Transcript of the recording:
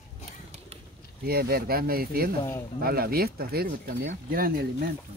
Sí, es verdad, es medicina. Para la vista sirve también. Gran alimento.